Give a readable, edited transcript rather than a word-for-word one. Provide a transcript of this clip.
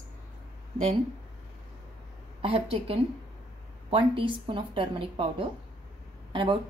Then I have taken 1 teaspoon of turmeric powder and about